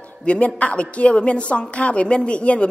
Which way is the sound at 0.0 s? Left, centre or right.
Left.